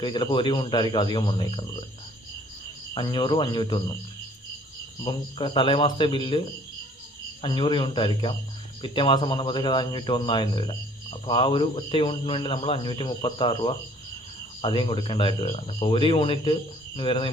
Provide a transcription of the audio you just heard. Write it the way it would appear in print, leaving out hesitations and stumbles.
ചിലപ്പോൾ ഒരു യൂണിറ്റായിരിക്കും അധികം വന്നേക്കുന്നത്, 500-ഉം 501-ഉം. അപ്പം തലേ മാസത്തെ ബില്ല് 500 യൂണിറ്റ് ആയിരിക്കാം, പിറ്റേ മാസം വന്നപ്പോഴത്തേക്ക് അത് 501 ആയെന്ന് വരാം. അപ്പോൾ ആ ഒരു ഒറ്റ യൂണിറ്റിന് വേണ്ടി നമ്മൾ 536 രൂപ അധികം കൊടുക്കേണ്ടതായിട്ട് വരുന്നുണ്ട്. അപ്പോൾ ഒരു യൂണിറ്റിന് വരുന്ന.